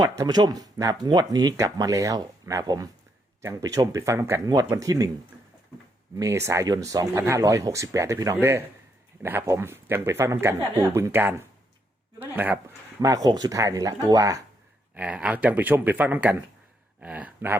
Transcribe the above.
ดท่านผู้ชมนะครับงวดนี้กลับมาแล้วนะครับผม จังไปชมไปฟังน้ำกันงวดวันที่1เมษายน 2568ได้พี่น้องเด้อ นะครับผมจังไปฟังน้ำกันปู่บึงการ นะครับ มาโค้งสุดท้ายนี่แหละปูว่า เอาจังไปชมไปฟังน้ำกัน นะครับ